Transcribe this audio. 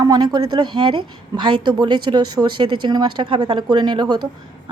মনে করে দিল, হ্যাঁ রে ভাই তো বলেছিল সর্ষেতে চিংড়ি মাছটা খাবে, তাহলে করে নিলে হতো।